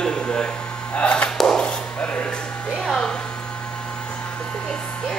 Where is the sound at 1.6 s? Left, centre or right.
Left.